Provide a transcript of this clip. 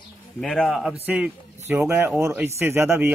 मेरा अब से सहयोग है और इससे ज़्यादा भी।